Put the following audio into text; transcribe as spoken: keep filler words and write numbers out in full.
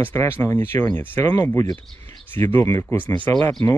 Страшного ничего нет. Все равно будет съедобный вкусный салат, но